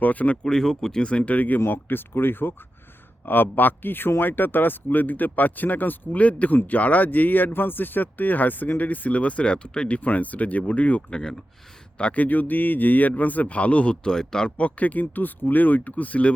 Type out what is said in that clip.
পড়াশোনা করেই হোক, কোচিং সেন্টারে গিয়ে মক টেস্ট করেই হোক। বাকি সময়টা তারা স্কুলে দিতে পারছে না, কারণ স্কুলের দেখুন যারা জেইই অ্যাডভান্সের সাথে হায়ার সেকেন্ডারি সিলেবাসের এতটাই ডিফারেন্স, সেটা যে বোর্ডেরই হোক না কেন, তাকে যদি জেই অ্যাডভান্সে ভালো হতে হয় তার পক্ষে কিন্তু স্কুলের ওইটুকু সিলেবাস।